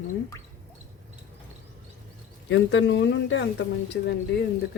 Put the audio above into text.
ఎంత నూనె ఉంటే అంత మంచిదండి. ఎందుకంటే.